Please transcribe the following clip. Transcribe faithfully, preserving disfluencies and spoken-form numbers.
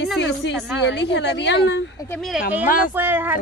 Sí, sí, sí, elige a la Diana. Es que mire, ella no puede dejar.